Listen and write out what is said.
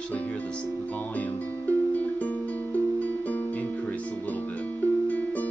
Actually hear the volume increase a little bit.